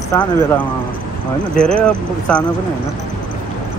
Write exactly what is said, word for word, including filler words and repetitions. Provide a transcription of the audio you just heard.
सानो बेलामा होइन, धेरै सानो पनि होइन।